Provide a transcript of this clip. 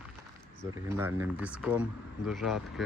З оригінальним візком до жатки.